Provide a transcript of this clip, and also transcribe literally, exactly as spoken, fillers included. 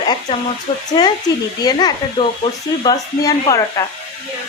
এক চামচ হচ্ছে চিনি দিয়ে না একটা ডো করছি, বসনিয়ান পরোটা।